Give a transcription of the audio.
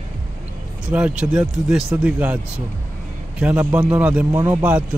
Traccia di altri testa di cazzo che hanno abbandonato il monopattino.